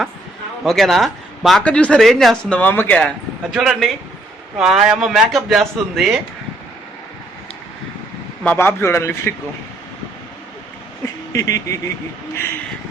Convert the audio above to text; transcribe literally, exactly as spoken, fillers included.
ఓకేనా? మా అక్క చూసారు ఏం చేస్తుందో మా అమ్మకే, అది చూడండి. మా అమ్మ మేకప్ చేస్తుంది. మా బాబు చూడండి లిప్స్టిక్.